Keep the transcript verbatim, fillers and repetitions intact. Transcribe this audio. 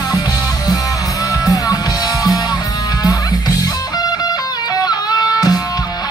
(no speech)